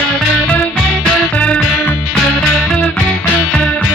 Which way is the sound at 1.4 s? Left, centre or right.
Left.